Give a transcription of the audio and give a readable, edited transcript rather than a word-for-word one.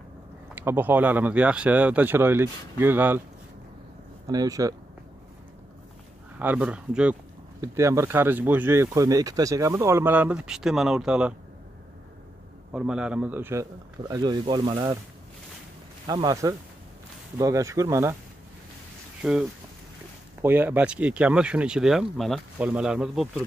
Ob-havolarimiz yaxshi, o'ta chiroyli, go'zal. Mana o'sha har bir joy bitta ham bir qarich bo'sh joy qo'ymay ekib tashlaganmiz. Olmalarimiz pishdi mana o'rtoqlar. Olmalarimiz o'sha bir ajoyib olmalar. Hammasi Xudoga shukr, mana shu poya bachka ekkanmiz, shuni ichida ham mana olmalarimiz bo'lib turibdi.